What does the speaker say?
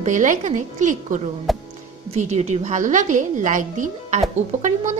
Bell আইকনে click করুন। ভিডিওটি ভালো লাগলে লাইক দিন আর উপকারী মনে